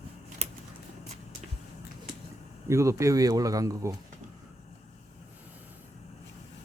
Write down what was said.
이것도 뼈 위에 올라간 거고.